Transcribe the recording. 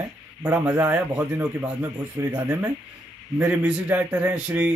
बड़ा मज़ा आया बहुत दिनों के बाद में भोजपुरी गाने में। मेरे म्यूज़िक डायरेक्टर हैं श्री।